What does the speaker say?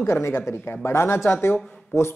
करने का तरीका है। बढ़ाना चाहते हो पोस्ट।